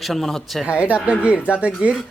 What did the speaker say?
মনে হচ্ছে। হ্যাঁ, এটা আপনি গির, যাতে গির।